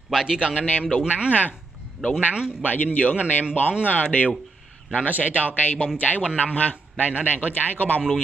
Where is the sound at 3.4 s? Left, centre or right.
Right.